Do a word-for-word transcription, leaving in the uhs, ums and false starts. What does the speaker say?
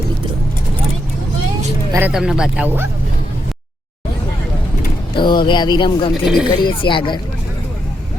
મિત્રો, મારે તમને બતાવું હો. તો હવે આ વિરમગામથી નીકળીએ છીએ આગળ.